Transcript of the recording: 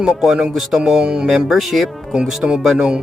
Mo kung anong gusto mong membership, kung gusto mo ba nung